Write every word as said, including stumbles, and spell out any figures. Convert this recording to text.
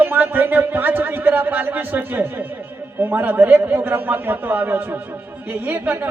માં થઈને પાંચ દીકરા પાલવી શકે. હું મારા દરેક પ્રોગ્રામમાં કહેતો આવ્યો છું કે એક અને.